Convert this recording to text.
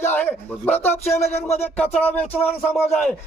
आहे. प्रतापसिंहनगरमध्ये कचरा वेचणारा समाज आहे.